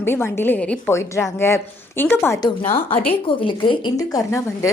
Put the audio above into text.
வண்டியில ஏறி போயிடுறாங்க. இங்க பார்த்தோம்னா அதே கோவிலுக்கு இந்து கர்ணா வந்து.